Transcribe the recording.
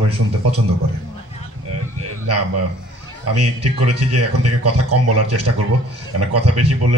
শুনতে পছন্দ করে। না, আমি ঠিক করেছি যে এখন থেকে কথা কম বলার চেষ্টা করব, কেন কথা বেশি বললে।